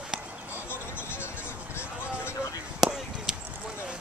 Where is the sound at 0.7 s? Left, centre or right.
Left.